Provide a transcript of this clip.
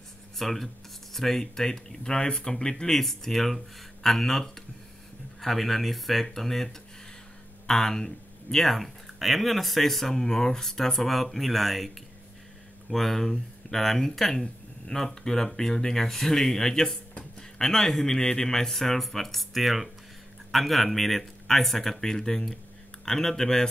solid state drive completely still and not having any effect on it. And yeah, I am gonna say some more stuff about me, like, well, that I'm kind not good at building actually. I know I humiliated myself, but still, I'm gonna admit it, I suck at building. I'm not the best.